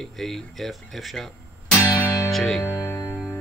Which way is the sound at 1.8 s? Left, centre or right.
Left.